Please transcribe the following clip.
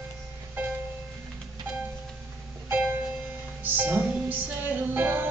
Some say love.